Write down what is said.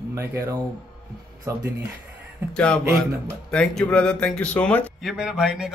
मैं कह रहा हूँ सब दिन ही है। क्या बात। एक number. Thank you brother, thank you so much. ये मेरे भाई ने।